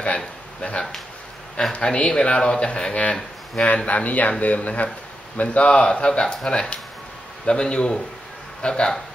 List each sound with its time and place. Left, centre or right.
0.6 s a man's voice: left